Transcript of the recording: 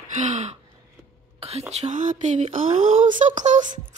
Good job, baby. Oh, so close.